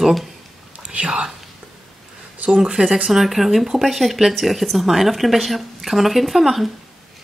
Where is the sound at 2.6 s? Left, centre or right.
Right.